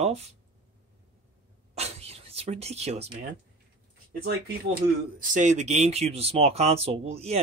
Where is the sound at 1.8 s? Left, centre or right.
Right.